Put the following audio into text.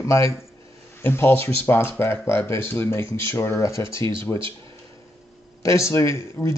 My impulse response back by basically making shorter FFTs, which basically